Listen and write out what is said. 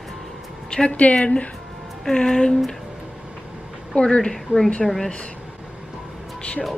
Checked in and ordered room service. Chill.